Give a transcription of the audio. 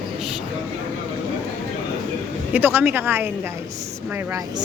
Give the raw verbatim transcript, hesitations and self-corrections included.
Dito kami kakain, guys. My rice.